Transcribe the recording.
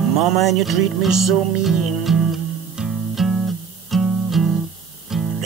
Mama, and you treat me so mean.